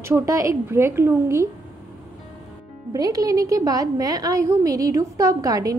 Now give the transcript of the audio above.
छोटा एक ब्रेक लूँगी। ब्रेक लेने के बाद मैं आई हूँ मेरी रूफटॉप गार्डन।